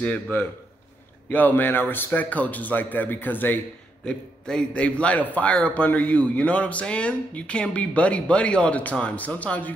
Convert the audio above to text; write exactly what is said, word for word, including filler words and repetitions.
But yo, man, I respect coaches like that because they, they, they, they light a fire up under you. You know what I'm saying? You can't be buddy-buddy all the time. Sometimes you